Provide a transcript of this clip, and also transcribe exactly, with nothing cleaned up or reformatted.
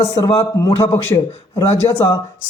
सर्वात मोठा पक्ष, राज्याचा.